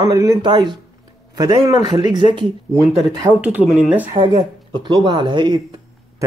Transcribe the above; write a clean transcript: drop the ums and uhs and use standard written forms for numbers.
اللي انت عايزه. فدايما خليك ذكي وانت بتحاول تطلب من الناس حاجة، اطلبها على هيئة.